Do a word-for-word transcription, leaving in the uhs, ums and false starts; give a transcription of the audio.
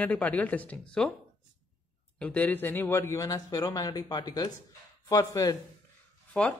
Magnetic particle testing. So if there is any word given as ferromagnetic particles for for